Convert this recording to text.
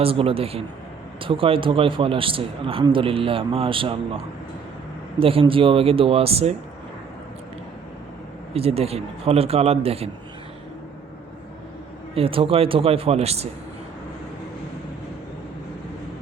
গাছগুলো দেখেন, থোকায় থোকায় ফল আসছে, আলহামদুলিল্লাহ, মাশাআল্লাহ। দেখেন জিও ব্যাগে দেওয়া আছে। এই যে দেখেন ফলের কালার দেখেন, এই থোকায় থোকায় ফল আসছে।